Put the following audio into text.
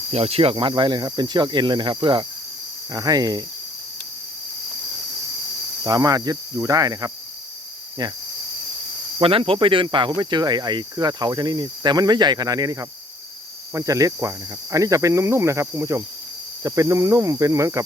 เอาเชือกมัดไว้เลยครับ เป็นเชือกเอ็นเลยนะครับ เพื่อ ให้ สามารถยึดอยู่ได้นะครับ เนี่ย วันนั้นผมไปเดินป่าผมไปเจอไอ้เครือเถาชนิดนี้แต่มันไม่ใหญ่ขนาดนี้นี่ครับ มันจะเล็กกว่านะครับ อันนี้จะเป็นนุ่มๆนะครับคุณผู้ชม จะเป็นนุ่มๆเป็นเหมือนกับ